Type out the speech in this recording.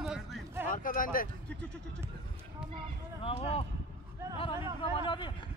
Arka bende. Çık çık çık çık. Tamam. Bravo. Ver Ali, bravo Ali abi.